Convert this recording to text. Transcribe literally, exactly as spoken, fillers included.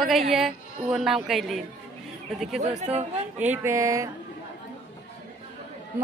गई है वो नाम कैली। तो देखिए दोस्तों, यहीं पे।